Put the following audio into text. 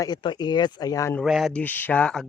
Ito is, ayan, ready siya.